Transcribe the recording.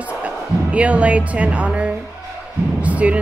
ELA 10 Honor Student.